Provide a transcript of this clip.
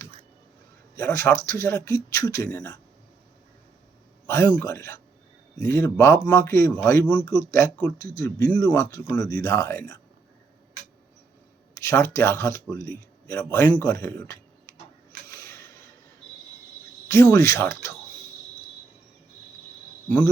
যারা স্বার্থ ছাড়া কিচ্ছু চেনে না, ভয়ঙ্কর এরা। নিজের বাপ মাকে, ভাই বোনকেও ত্যাগ করতে বিন্দু মাত্র কোনো দ্বিধা হয় না। স্বার্থে আঘাত করলেই এরা ভয়ঙ্কর হয়ে ওঠে। কেবলই স্বার্থ। বন্ধু।